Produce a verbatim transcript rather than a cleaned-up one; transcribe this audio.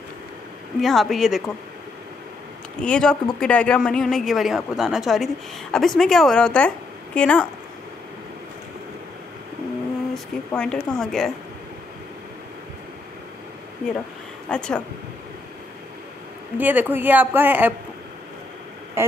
यहाँ पे ये देखो, ये जो आपकी बुक की डायग्राम बनी हुई ना, ये वाली मैं आपको बताना चाह रही थी। अब इसमें क्या हो रहा होता है कि ना, इसकी पॉइंटर कहाँ गया है, ये रहा। अच्छा ये देखो, ये आपका है।